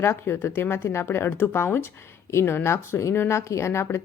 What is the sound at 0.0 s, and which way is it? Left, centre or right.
Speech, left.